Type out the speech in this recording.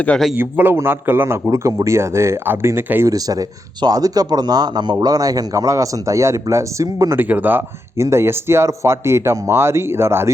அதுக்காக இவ்வளவு நாட்கள்லாம் நான் கொடுக்க முடியாது அப்படின்னு கைவிரிச்சார். ஸோ அதுக்கப்புறம் தான் நம்ம உலகநாயகன் கமலஹாசன் தயாரிப்பில் சிம்பு நடிக்கிறதா இந்த STR 48ஆக மாறி இதோட.